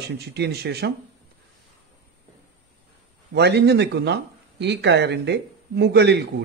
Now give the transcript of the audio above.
ചുറ്റിയതിനു ശേഷം വലിഞ്ഞു നിൽക്കുന്ന ഈ കയറിന്റെ മുകളിൽ കൂടി.